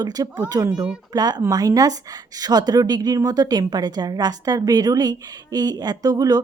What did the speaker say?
চলছে প্রচণ্ড, -17 ডিগ্রির মতো টেম্পারেচার। রাস্তার বেরোলেই এই এতগুলো।